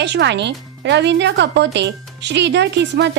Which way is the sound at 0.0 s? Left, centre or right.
Right.